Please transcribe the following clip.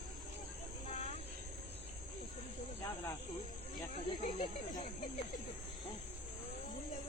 না।